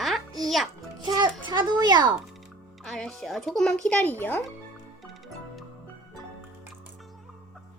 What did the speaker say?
이야. 저도요. 알았어요. 조금만 기다리요.